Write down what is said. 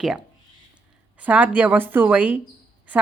సాధ్య వస్తువై.